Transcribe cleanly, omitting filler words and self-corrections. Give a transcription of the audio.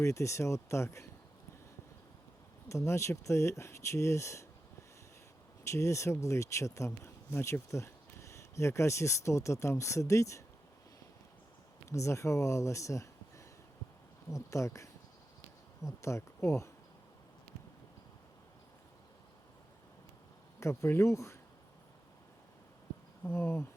Дивитися отак, то начебто чиєсь обличчя там, начебто якась істота там сидить, заховалася. Отак. Отак. О! Капелюх. О.